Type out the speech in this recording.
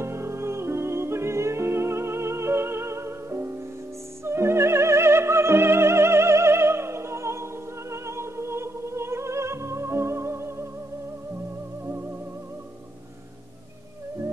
Oublié.